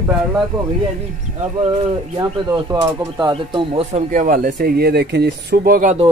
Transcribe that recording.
Bad luck हो गई है जी। अब यहाँ पे दोस्तों आपको बता देता हूँ मौसम के हवाले से। ये देखें जी, सुबह का।